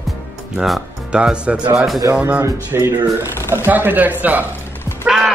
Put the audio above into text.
Ja, da ist der zweite Gauner. Attacke, Dexter!